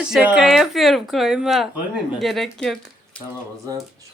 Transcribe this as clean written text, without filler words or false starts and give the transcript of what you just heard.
Şaka yapıyorum, koyma. Koymayayım mı? Gerek yok. Tamam o zaman.